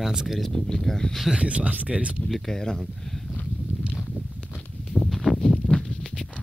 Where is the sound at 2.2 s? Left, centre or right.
Centre.